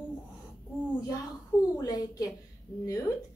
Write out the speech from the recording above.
Uhku ja huuleke. Nüüd.